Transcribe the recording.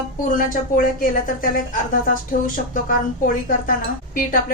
पुरणाच्या पोळ्या केल्या तर त्याला एक अर्धा तास ठेवू शकतो, कारण पोळी करताना पीठ आपल्या.